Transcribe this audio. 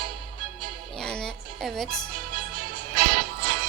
Yani evet.